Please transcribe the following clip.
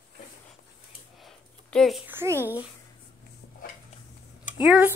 There's tree. Here's